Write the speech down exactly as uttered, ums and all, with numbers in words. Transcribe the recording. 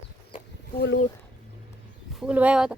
ફૂલ ફૂલ વાવ્યા હતા.